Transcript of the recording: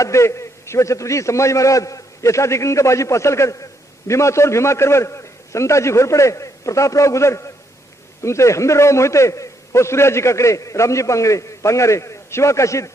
दे, शिवछत्रपती संभाजी महाराज, यसाधिकंक बाजी पासलकर, भीमा चोर भीमा करवर, संताजी घोरपडे, प्रतापराव गुजर, तुमचे हंबीरराव मोहिते, हो सूर्याजी काकडे, रामजी पांगारे, शिवा काशीद.